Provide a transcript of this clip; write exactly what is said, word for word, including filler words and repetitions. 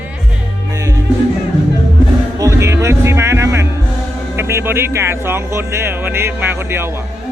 นี่ ปกติเพื่อนที่มานะมัน จะมีบริการดสองคนเนี่ยวันนี้มาคนเดียวว่ะ